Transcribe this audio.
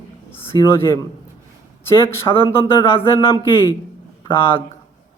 Sierozem. Check সাধারণতন্ত্রের রাজধানীর নাম কি? প্রাগ।